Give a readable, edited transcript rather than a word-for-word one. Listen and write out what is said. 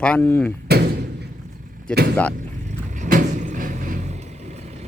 1,070 บาท